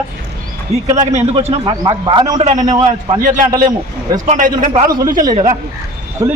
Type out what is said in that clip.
ఇక్కడ దాకా మేము ఎందుకు వచ్చినాం? మాకు బాగానే ఉంటాడు, నేను పని చేయట్లే అంటలేము, రెస్పాండ్ అవుతుంది, కానీ ప్రాబ్లం సొల్యూషన్ లేదు కదా.